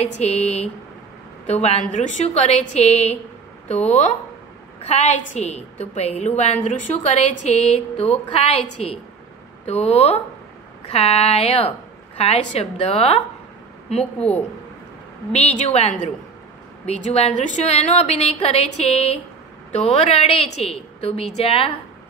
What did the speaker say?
છે? તો વાંદરું શું કરે છે? તો ખાય છે. તો પહેલું વાંદરું શું કરે છે? તો ખાય છે. તો ખાય, ખાય શબ્દ મૂકવો. બીજું વાંદરું, બીજું વાંદરું શું એનો અભિનય કરે છે? તો રડે છે. તો બીજા.